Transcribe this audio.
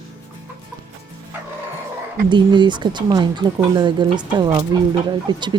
దీన్ని తీసుకొచ్చి మా ఇంట్లో కోళ్ళ దగ్గర వేస్తే అవి చూడురా పిచ్చి.